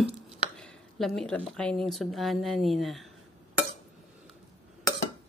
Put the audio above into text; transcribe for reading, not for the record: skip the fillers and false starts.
Lami ra ba kay ning sud-anan ni na.